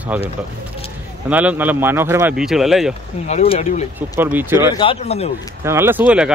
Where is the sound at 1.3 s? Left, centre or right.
Centre.